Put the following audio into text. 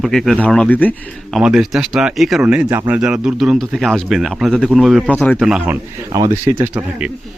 সম্পর্কে একটা ধারণা দিতে আমাদের চেষ্টা এই কারণে যে আপনারা যারা দূর দূরান্ত থেকে আসবেন আপনারা যাতে কোনোভাবে প্রতারিত না হন, আমাদের সেই চেষ্টা থাকে।